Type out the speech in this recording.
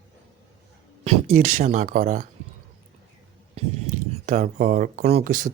ঈর্ষা না করা, তারপর কোনো কিছু।